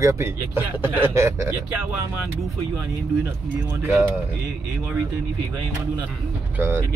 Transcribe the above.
Get paid. You can't want man do for you and he ain't doing nothing. He ain't want to, he ain't want to return the favor, he ain't want to do nothing. You